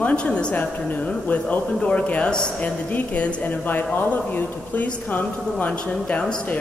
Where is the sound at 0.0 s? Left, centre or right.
Centre.